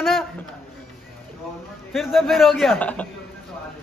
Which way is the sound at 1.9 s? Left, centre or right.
Centre.